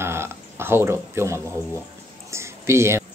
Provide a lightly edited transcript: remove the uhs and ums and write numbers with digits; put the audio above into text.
အဟုတ်တော့ပြောမှာမဟုတ်ဘူးပေါ့။ပြီးရင်။